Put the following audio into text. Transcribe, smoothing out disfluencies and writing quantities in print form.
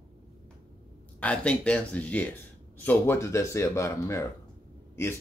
I think the answer is yes. So what does that say about America? It's